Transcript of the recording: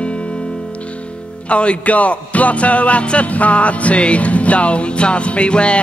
I got blotto at a party, don't ask me where.